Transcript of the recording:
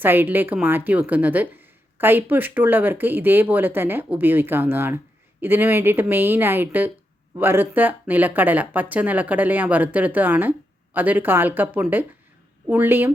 സൈഡിലേക്ക് മാറ്റി വെക്കുന്നത്. കയ്പ്പ് ഇഷ്ടമുള്ളവർക്ക് ഇതേപോലെ തന്നെ ഉപയോഗിക്കാവുന്നതാണ്. ഇതിന് വേണ്ടിയിട്ട് മെയിനായിട്ട് വറുത്ത നിലക്കടല, പച്ച നിലക്കടല ഞാൻ വറുത്തെടുത്തതാണ്. അതൊരു 1/4 കപ്പുണ്ട്. ഉള്ളിയും.